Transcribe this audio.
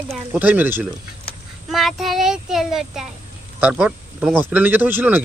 কোথায় মেরেছিল? মাথার এই তেলোটায়। তারপর তোমাকে হসপিটাল নিয়ে যেতে হয়েছিল নাকি?